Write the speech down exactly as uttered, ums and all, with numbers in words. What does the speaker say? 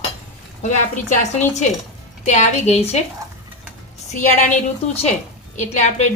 હવે આપણી ચાસણી છે તે આવી ગઈ છે. શિયાળાની ઋતુ છે એટલે આપણે.